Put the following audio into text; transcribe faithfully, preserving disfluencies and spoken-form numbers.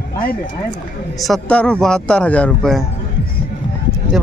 सत्तर और बहत्तर हजार रुपये।